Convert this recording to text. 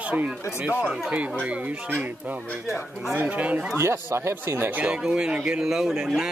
Seen this on TV. You've seen it probably. The Moonshiner. Yes, I have seen that show. Gotta go in and get a load at night.